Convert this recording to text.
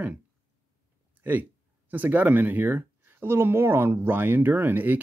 Hey, since I got a minute here, a little more on Ryan Duran,